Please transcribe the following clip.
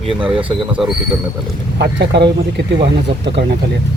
येणार या सगळ्यांनाच आरोपी करण्यात आलेले आहे. आजच्या कारवाईमध्ये किती वाहनं जप्त करण्यात आली आहेत?